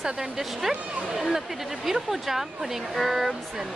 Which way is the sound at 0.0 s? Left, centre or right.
Centre.